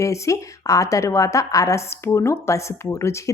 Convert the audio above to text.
వేసి ఆ తరువాత అర స్పూను పసుపు, రుచికి.